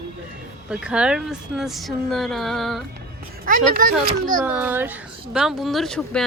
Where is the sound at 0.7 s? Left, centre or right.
Centre.